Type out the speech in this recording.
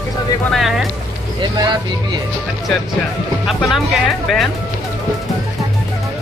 के साथ ये कौन आया है? ये मेरा बीबी है। अच्छा, आपका नाम क्या है बहन?